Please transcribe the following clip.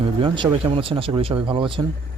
Everyone, সবাই কেমন আছেন? আশা করি সবাই ভালো আছেন।